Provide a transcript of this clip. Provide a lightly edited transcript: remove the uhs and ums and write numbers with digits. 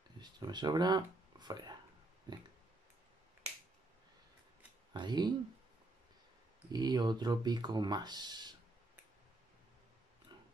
Esto me sobra, fuera. Venga. Ahí. Y otro pico más.